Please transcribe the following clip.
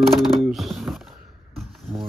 More.